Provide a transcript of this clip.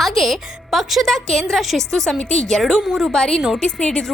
ಹಾಗೆ ಪಕ್ಷದ ಕೇಂದ್ರ ಶಿಸ್ತು ಸಮಿತಿ 2-3 ಬಾರಿ ನೋಟಿಸ್ ನೀಡಿದ್ರು.